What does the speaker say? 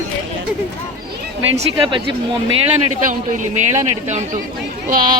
ಮೆಣಸಿಕಾಯಿ ಬಜ್ಜಿ ಮೇಳ ನಡೀತಾ ಉಂಟು ಇಲ್ಲಿ, ಮೇಳ ನಡೀತಾ ಉಂಟು. ವಾ.